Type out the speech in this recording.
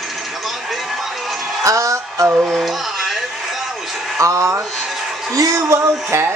Come on, big money. Uh-oh. 5,000. You won't catch.